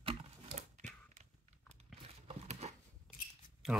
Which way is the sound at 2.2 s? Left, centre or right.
Right.